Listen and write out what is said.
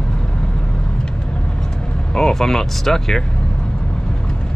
Oh, if I'm not stuck here.